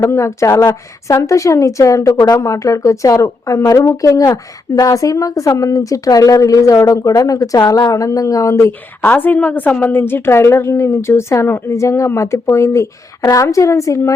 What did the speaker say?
నాకు చాలా సంతోషాన్ని ఇచ్చాయంటూ కూడా మాట్లాడుకొచ్చారు. మరి ముఖ్యంగా ఆ సినిమాకు సంబంధించి ట్రైలర్ రిలీజ్ అవ్వడం కూడా నాకు చాలా ఆనందంగా ఉంది. ఆ సినిమాకు సంబంధించి ట్రైలర్ని నేను చూశాను, నిజంగా మతిపోయింది. రామ్ చరణ్ సినిమా.